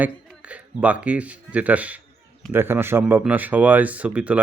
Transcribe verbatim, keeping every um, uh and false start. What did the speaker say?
বাকি, যেটা দেখানো সম্ভব না। সবাই ছবি তোলা।